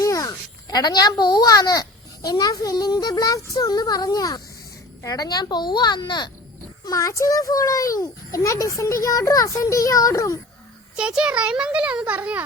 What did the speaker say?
എടാ, ഞാൻ പോവാന്ന്. എന്നാ fill in the blanks ഒന്ന് പറഞ്ഞ. എടാ, ഞാൻ പോവാന്ന്. Match the following. എന്നാ ഡിസെൻഡിങ് ഓർഡറും അസെൻഡിങ് ഓർഡറും. ചേച്ചി, റൈമെങ്കിലും ഒന്ന് പറഞ്ഞ.